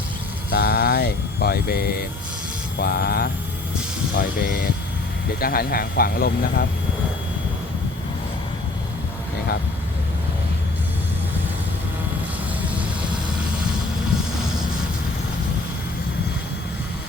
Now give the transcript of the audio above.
ซ้ายปล่อยเบรก ขวา ปล่อยเบรกเดี๋ยวจะหันหางขวางลมนะครับ นี่ครับ